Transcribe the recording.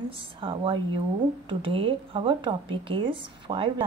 How are you? Today our topic is 5.